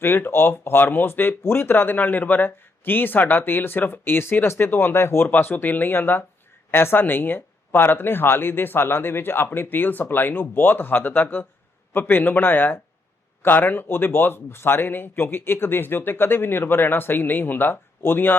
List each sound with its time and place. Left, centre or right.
0.0 s speech: left